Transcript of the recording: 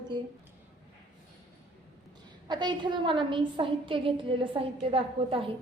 आता इथे तुम्हाला मी साहित्य घेतलेलं साहित्य दाखवत आहे.